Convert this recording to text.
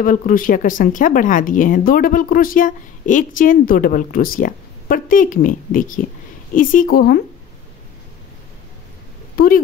Double crochet का संख्या बढ़ा दिए हैं। 2 double crochet, 1 chain, 2 double crochet प्रत्येक में। देखिए इसी को हम पूरी।